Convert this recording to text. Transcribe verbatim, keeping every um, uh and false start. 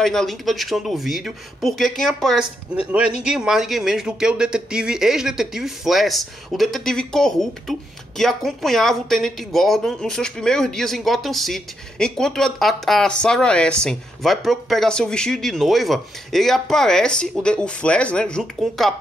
Aí na link da descrição do vídeo, porque quem aparece não é ninguém mais, ninguém menos do que o detetive, ex-detetive Flass, o detetive corrupto que acompanhava o Tenente Gordon nos seus primeiros dias em Gotham City. Enquanto a, a, a Sarah Essen vai pegar seu vestido de noiva, ele aparece, o, o Flass, né, junto com o